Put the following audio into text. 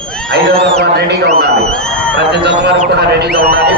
ఐదో జత వారు రెడీగా ఉండాలి. ప్రతి జత వారు కూడా రెడీగా ఉండాలి.